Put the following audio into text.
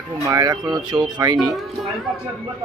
মায়ের এখনো চোখ হয়নি।